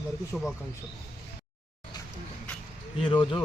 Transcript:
అందరికీ శుభాకాంక్షలు. ఈరోజు.